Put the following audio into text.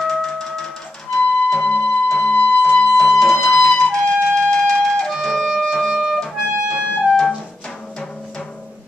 (no speech)